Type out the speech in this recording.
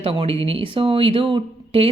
ತೊಗೊಂಡಿದ್ದೀನಿ. ಸೊ ಇದು ಟೇಸ್ಟ್.